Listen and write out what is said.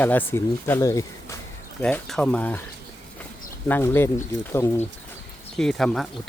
กาฬสินธุ์ก็เลย แวะเข้ามา นั่งเล่นอยู่ตรง ที่ธรรมอุท